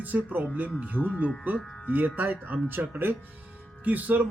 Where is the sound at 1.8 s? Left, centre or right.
Right.